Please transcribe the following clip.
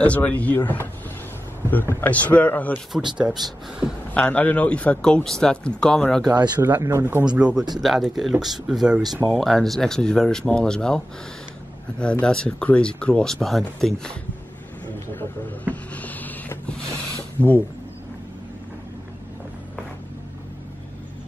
It's already here. Look, I swear I heard footsteps. And I don't know if I coached that in camera, guys, so let me know in the comments below, but the attic, it looks very small, and it's actually very small as well. And that's a crazy cross behind the thing. Whoa.